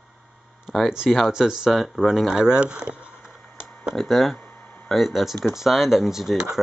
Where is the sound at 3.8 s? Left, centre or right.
Centre.